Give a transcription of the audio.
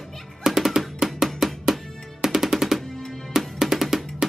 (no speech)